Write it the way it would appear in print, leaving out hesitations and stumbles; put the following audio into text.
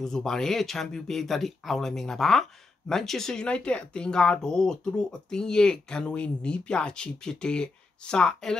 ဆိုပါတယ်။ ချန်ပီယံပရိသတ်တွေအားလုံးမင်္ဂလာပါ။ Manchester United အသင်းကတော့သူတို့အသင်းရဲ့ဂန္ထဝင်နည်းပြကြီးဖြစ်တဲ့ Sir Alex